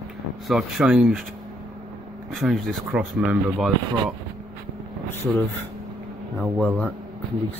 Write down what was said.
So I've changed this cross member by the prop. Sort of how well that can be.